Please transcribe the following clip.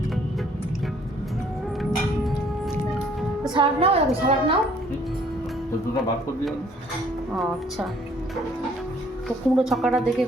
Salad নাও, দেখো salad নাও। তো দুটো বার করে দিও। ও আচ্ছা, তো কুমড়ো ছক্কাটা দেখে।